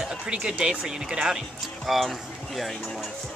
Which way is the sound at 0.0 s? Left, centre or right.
Centre.